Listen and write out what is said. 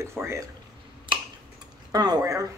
Forehead. I'm aware.